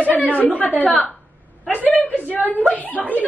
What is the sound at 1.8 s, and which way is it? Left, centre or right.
Speech, right.